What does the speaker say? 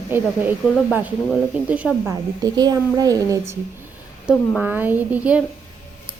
এই দেখো, এগুলো বাসনগুলো কিন্তু সব বাড়ি থেকেই আমরা এনেছি। তো মা এইদিকে।